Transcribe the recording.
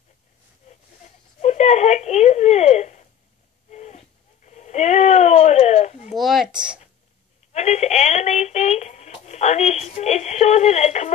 What the heck is this? Dude. What? On this anime thing, on this, it shows in a commercial.